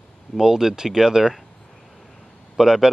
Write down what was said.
Molded together. But I bet